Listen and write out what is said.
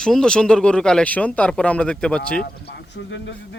সুন্দর সুন্দর গরুর কালেকশন। তারপর আমরা দেখতে পাচ্ছি মাংসের জন্য যদি।